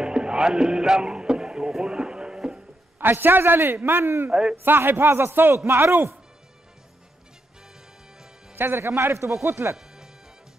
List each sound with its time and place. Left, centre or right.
0.0 s music: centre
3.0 s a man's voice: right
4.3 s a man's voice: centre
4.6 s a man's voice: right
8.5 s a man's voice: right
9.4 s speech: right